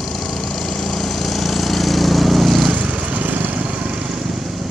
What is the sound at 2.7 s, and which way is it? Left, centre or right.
Vehicle, right.